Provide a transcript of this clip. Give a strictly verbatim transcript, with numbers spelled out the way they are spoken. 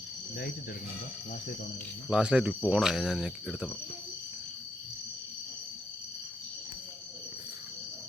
Light ഇട്ട് എടുക്കുന്നുണ്ടോ? Flash light ആണോ? ഫ്ലാഷ് ലൈറ്റ് ഇപ്പോൾ ഓണായ ഞാൻ എടുത്തപ്പോൾ.